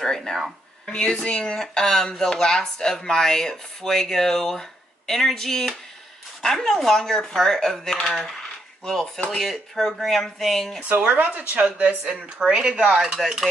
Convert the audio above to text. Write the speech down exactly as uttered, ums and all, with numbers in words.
Right now. I'm using um, the last of my Fuego Energy. I'm no longer part of their little affiliate program thing. So we're about to chug this and pray to God that they